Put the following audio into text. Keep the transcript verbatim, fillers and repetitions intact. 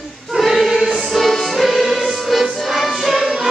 Chrystus, Chrystus,